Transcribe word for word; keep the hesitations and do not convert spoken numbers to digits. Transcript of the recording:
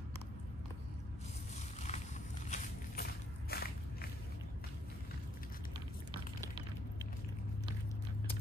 (no speech)